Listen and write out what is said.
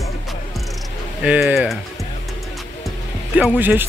Tem alguns restaurantes.